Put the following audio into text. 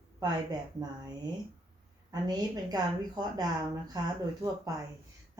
ไปแบบไหน อันนี้เป็นการวิเคราะห์ดาวนะคะ โดยทั่วไป